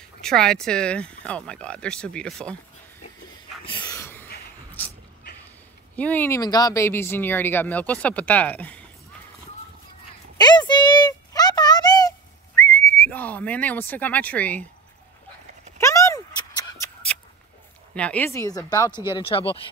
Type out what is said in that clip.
Try to, oh my God, they're so beautiful. You ain't even got babies and you already got milk. What's up with that? Izzy! Hi, Bobby! Oh man, they almost took out my tree. Come on! Now Izzy is about to get in trouble.